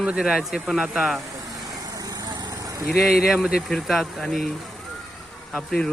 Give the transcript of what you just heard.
मध्ये राहायचे, पण आता एरिया एरियामध्ये फिरतात आणि आपली.